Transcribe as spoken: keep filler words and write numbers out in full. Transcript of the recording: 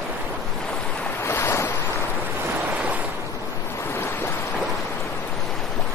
(no speech)